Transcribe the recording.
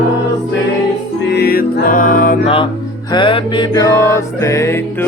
Birthday, Світлана, happy birthday to.